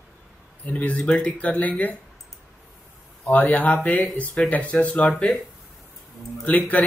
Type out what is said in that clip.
Invisible टिक कर लेंगे और यहाँ पे इस पे टेक्सचर स्लॉट पे क्लिक करेंगे।